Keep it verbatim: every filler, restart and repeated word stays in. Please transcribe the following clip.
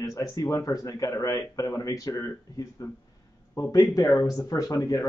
Is. I see one person that got it right, but I want to make sure he's the, well, Big Bear was the first one to get it right.